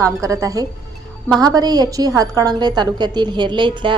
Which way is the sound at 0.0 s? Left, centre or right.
Centre.